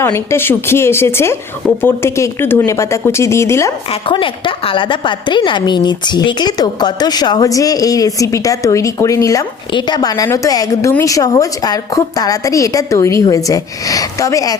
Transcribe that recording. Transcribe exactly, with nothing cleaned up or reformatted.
অনেকটা শুকিয়ে এসেছে। ওপর থেকে একটু ধনেপাতা কুচি দিয়ে দিলাম। এখন একটা আলাদা পাত্রে নামিয়ে নিচ্ছি। দেখলে তো কত সহজে এই রেসিপিটা তৈরি করে নিলাম। এটা বানানো তো একদমই সহজ আর খুব তাড়াতাড়ি এটা তৈরি হয়ে যায়। তবে।